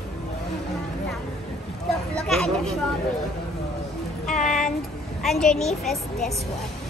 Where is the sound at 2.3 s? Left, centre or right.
Centre.